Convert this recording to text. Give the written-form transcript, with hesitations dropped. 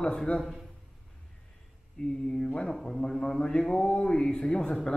La ciudad. Y bueno, pues no llegó y seguimos esperando.